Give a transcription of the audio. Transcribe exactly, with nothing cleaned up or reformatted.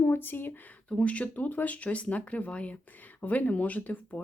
Емоції, тому що тут вас щось накриває. Ви не можете впоратися.